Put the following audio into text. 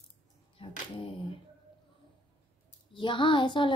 Okay, यहाँ ऐसा।